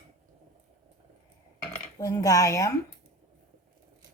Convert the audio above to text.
வெங்காயம்.